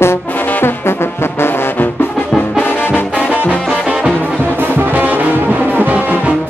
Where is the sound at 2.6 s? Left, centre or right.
Left.